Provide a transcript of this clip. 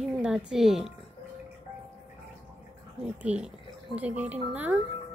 힘나지? 여기 움직이 힘나?